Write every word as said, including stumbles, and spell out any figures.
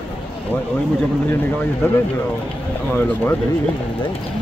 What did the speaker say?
Hoy, hoy hay mucha procesión de caballos también, pero vamos a verlo por otro.